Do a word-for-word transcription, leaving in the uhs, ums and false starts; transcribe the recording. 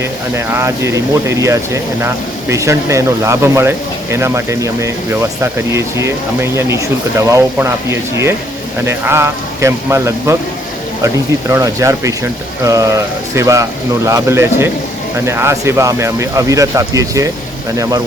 અને આ જે રિમોટ એરિયા છે એના પેશન્ટને એનો લાભ મળે એના માટેની અમે વ્યવસ્થા કરીએ છીએ. અમે અહીંયા નિઃશુલ્ક દવાઓ પણ આપીએ છીએ અને આ કેમ્પમાં લગભગ અઢીથી ત્રણ હજાર પેશન્ટ સેવાનો લાભ લે છે અને આ સેવા અમે અમે અવિરત આપીએ છીએ અને અમારું.